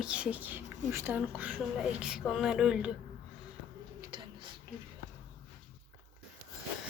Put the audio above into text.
Eksik. 3 tane kuşum eksik. Onlar öldü. Bir tanesi duruyor.